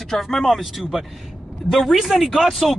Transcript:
Driver. My mom is too, but the reason that he got so